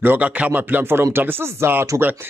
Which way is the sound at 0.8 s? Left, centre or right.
Right.